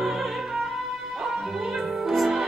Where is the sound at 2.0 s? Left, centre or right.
Centre.